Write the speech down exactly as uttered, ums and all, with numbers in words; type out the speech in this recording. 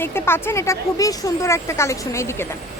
দেখতে পাচ্ছেন, এটা খুবই সুন্দর একটা কালেকশন। এইদিকে দেন।